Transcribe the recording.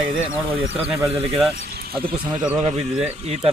ಇದೆ. ನೋಡ್ಬೋದು, ಎತ್ತರನೇ ಬೆಳೆದಿಲ್ಲ ಗಿಡ, ಅದಕ್ಕೂ ಸಮೇತ ರೋಗ ಬಿದ್ದಿದೆ ಈ ಥರ.